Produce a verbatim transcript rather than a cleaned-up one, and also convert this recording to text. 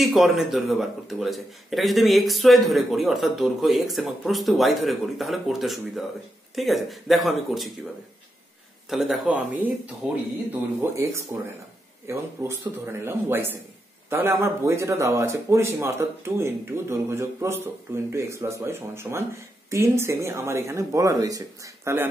কর্ণের দৈর্ঘ্য বার করতে বলেছে। এটাকে যদি আমি এক্স ওয়াই ধরে করি, অর্থাৎ দৈর্ঘ্য এক্স এবং প্রস্থ ওয়াই ধরে করি, তাহলে করতে সুবিধা হবে। ঠিক আছে, দেখো আমি করছি কিভাবে। তাহলে দেখো আমি ধরি দৈর্ঘ্য এক্স করে নিলাম এবং প্রস্থ ধরে নিলাম ওয়াই সেমি। তাহলে আমার বইয়ে যেটা দেওয়া আছে পরিসীমা, অর্থাৎ টু ইন্টু দৈর্ঘ্য যোগ প্রস্থ, two into x plus y সমান সমান তিন সেমি আমার এখানে বলা রয়েছে। তাহলে।